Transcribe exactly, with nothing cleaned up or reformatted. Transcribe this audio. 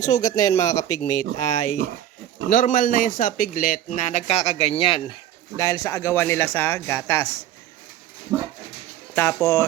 Sugat na yan, mga kapigmate, ay normal na yun sa piglet na nagkakaganyan dahil sa agawan nila sa gatas. Tapos,